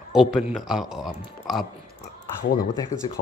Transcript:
Open, hold on, what the heck is it called?